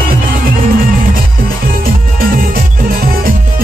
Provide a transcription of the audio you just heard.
(no speech)